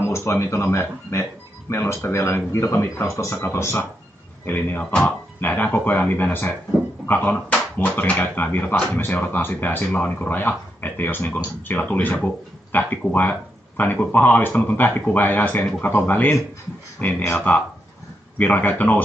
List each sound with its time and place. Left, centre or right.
0.1 s speech: left